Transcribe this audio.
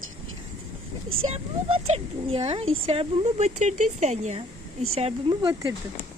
Eşarbımı batırdın ya. Eşarbımı batırdın sen ya. Eşarbımı batırdın.